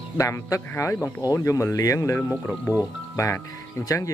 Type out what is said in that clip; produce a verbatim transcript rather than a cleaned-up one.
ដាំទឹកហើយបងប្អូនយកមកលាងលើមុខរបួសបាទអញ្ចឹង។